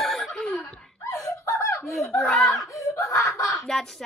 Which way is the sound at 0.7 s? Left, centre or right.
Centre.